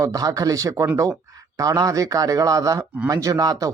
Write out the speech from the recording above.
ದಾಖಲಿಸಿಕೊಂಡು ಠಾಣಾಧಿಕಾರಿಗಳಾದ ಮಂಜುನಾಥ.